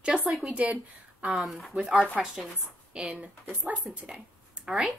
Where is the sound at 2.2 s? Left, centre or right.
Centre.